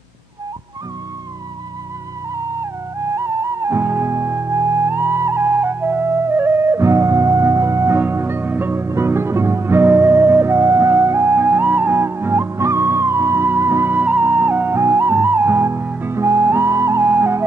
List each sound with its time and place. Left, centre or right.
3.2 s music: right
11.4 s music: right